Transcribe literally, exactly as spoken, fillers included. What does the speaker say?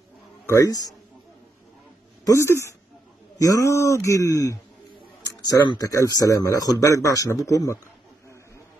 كويس؟ Positive؟ يا راجل سلامتك، الف سلامه. لا خد بالك بقى عشان أبوك وأمك.